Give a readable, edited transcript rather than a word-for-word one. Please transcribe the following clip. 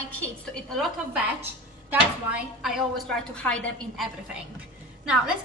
Kids to eat a lot of veg. That's why I always try to hide them in everything. Now let's